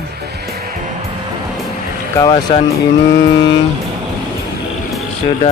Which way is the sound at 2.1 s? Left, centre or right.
Centre.